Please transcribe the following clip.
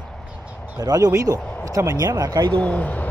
Pero ha llovido esta mañana, ha caído.